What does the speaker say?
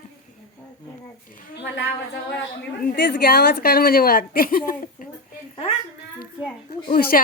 मला आवाज. तेच घ्या, आवाज काढ म्हणजे ओळखते. उषा.